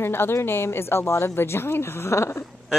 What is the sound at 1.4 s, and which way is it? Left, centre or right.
A woman's voice, left.